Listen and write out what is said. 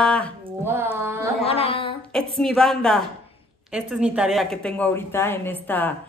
Hola. Esta es mi banda. Esta es mi tarea que tengo ahorita en esta.